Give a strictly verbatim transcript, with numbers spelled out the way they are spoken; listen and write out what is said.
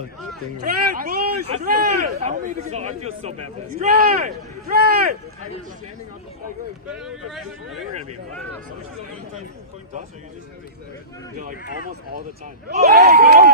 Drive, boys, drive! So I feel so bad for this. Drive! Drive! I think we're gonna be in Buffalo. What? They're like almost all the time. Oh,